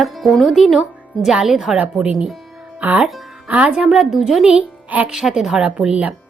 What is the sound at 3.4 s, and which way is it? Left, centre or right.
Speech, right.